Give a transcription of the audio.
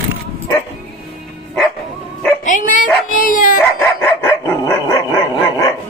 Ay, Matthew!